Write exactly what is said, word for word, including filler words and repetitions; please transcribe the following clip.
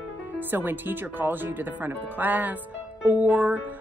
So when teacher calls you to the front of the class, or